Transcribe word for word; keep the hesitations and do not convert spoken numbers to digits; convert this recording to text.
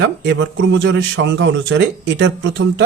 এবার ক্রমজোড়ের সংজ্ঞা অনুসারে এটার প্রথমটা।